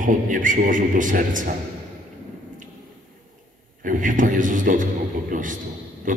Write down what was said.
Pochodnie przyłożył do serca. Jakby mnie Pan Jezus dotknął po prostu.